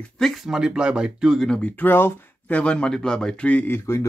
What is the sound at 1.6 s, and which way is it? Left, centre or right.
Speech, left.